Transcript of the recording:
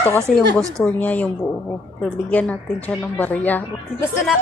Ito kasi yung gusto niya, yung buo. Pero bigyan natin siya ng barya. Gusto na.